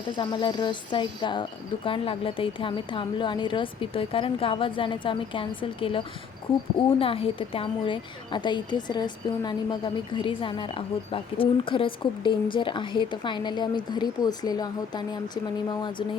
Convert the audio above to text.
आम्हाला रसचा एक दुकान लागलं, तर इथे आम्ही थांबलो आणि रस पितोय, कारण गावात जाण्याचं आम्ही कॅन्सल केलं, खूप ऊन आहे, तर त्यामुळे आता इथेच रस पिऊन आणि मग आम्ही घरी जाणार आहोत. बाकी ऊन खरंच खूप डेंजर आहे. तर फायनली आम्ही घरी पोहोचलेलो आहोत आणि आमची मनीमाऊ अजूनही.